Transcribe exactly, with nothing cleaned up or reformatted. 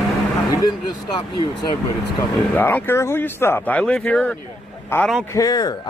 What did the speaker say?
We didn't just stop you, it's everybody that's coming. I don't care who you stopped. I live here. I don't care.